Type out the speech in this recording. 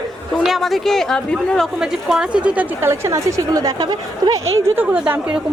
তো উনি আমাদেরকে বিভিন্ন রকমের যে করাচি জুতার যে কালেকশন আছে সেগুলো দেখাবে। তবে এই জুতোগুলোর দাম কিরকম?